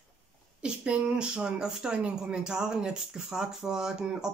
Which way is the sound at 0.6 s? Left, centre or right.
Centre.